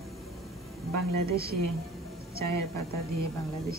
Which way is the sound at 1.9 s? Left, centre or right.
Centre.